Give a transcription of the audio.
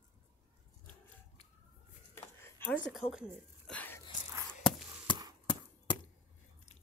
How's the coconut?